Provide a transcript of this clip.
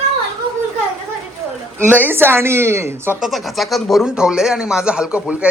हलकं फुलकं ह्याच्यासाठी ठेवलं. लई शहाणी, स्वतःचा खचाखच भरून ठेवलंय आणि माझं हलकं फुलकं.